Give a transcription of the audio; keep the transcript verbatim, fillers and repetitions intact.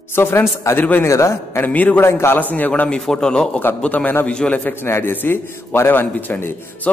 So friends, అదిరిపోయింది కదా. And మీరు కూడా ఇంకా ఆలస్యం చేయకుండా మీ ఫోటోలో ఒక అద్భుతమైన విజువల్ ఎఫెక్ట్స్ ని యాడ్ చేసి వారే అనిపించండి. సో.